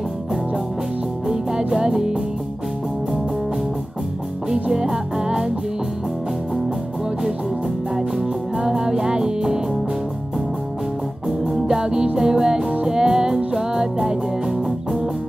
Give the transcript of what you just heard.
假装没事离开这里，一切好安静，我只是想把情绪好好压抑。到底谁会先说再见？